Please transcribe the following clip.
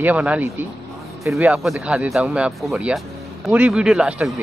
बना ली थी, फिर भी आपको दिखा देता हूँ मैं आपको बढ़िया। पूरी वीडियो लास्ट तक।